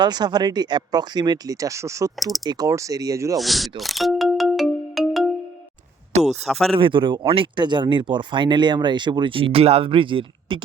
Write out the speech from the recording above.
সাফারিটি approximately 470 acres area জুড়ে অবস্থিত। তো সাফারের ভেতরেও অনেকটা জার্নির পর ফাইনালি আমরা এসে পড়েছি গ্লাস ব্রিজের।